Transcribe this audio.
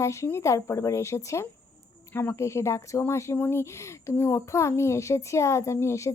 আসেনি, তারপর এবার এসেছে, আমাকে এসে ডাকছে, ও মাসিমণি তুমি ওঠো, আমি এসেছি, আজ আমি এসেছি।